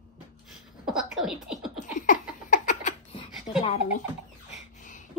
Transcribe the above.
Wa ka waiting. Klaro ni.